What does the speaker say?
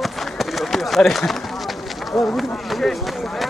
Stary.